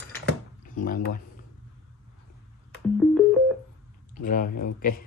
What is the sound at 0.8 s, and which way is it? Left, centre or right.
Speech, left.